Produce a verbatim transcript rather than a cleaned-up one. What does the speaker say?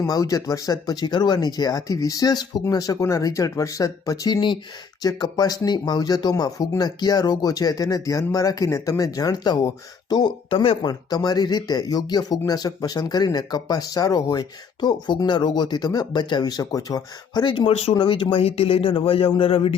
માવજત વરસાદ પછી કરવાની છે. આથી વિશેષ ફૂગનાશકોના રિઝલ્ટ વરસાદ પછીની જે કપાસની માવજતોમાં ફૂગના કયા રોગો છે તેને ધ્યાનમાં રાખીને તમે જાણતા હો તો તમે પણ તમારી રીતે યોગ્ય ફૂગનાશક પસંદ કરીને કપાસ સારો હોય તો ફૂગના રોગોથી તમે બચાવી શકો છો. ફરી જ મળશું નવી જ માહિતી લઈને નવા જ આવનારા વિડીયો.